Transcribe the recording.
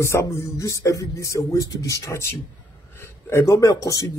Some you use every means and ways to distract you. Ɛnɔɔma ɛkɔ so.